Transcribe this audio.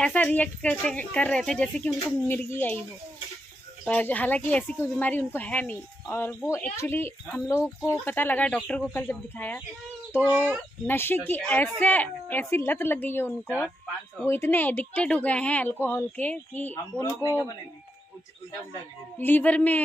ऐसा रिएक्ट कर रहे थे जैसे कि उनको मिर्गी आई हो, पर हालांकि ऐसी कोई बीमारी उनको है नहीं। और वो एक्चुअली हम लोगों को पता लगा, डॉक्टर को कल जब दिखाया तो नशे की ऐसी लत लग गई है उनको, वो इतने एडिक्टेड हो गए हैं अल्कोहल के कि उनको लीवर में।